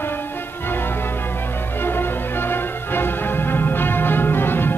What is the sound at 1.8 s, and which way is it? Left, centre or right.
Music, left.